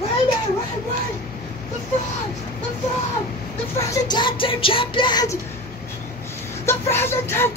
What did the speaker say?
Wait, wait, wait! The Frozen Tag Team Champions! The Frozen Tag